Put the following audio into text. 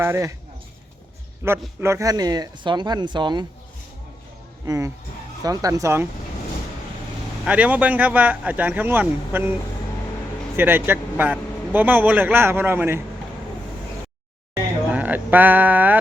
เด้ รถคันนี้2,200 2 ตัน 2เดี๋ยวมาเบิ่งครับว่าอาจารย์คำนวณเพิ่น เสียได้จักบาทบ่เมาบ่เลิกล่าเพิ่นว่ามื้อนี้ ปาด